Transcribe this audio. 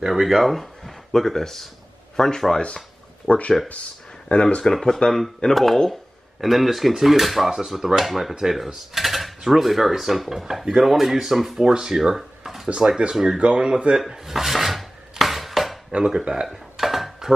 There we go. Look at this. French fries or chips. And I'm just going to put them in a bowl and then just continue the process with the rest of my potatoes. It's really very simple. You're going to want to use some force here, just like this when you're going with it. And look at that.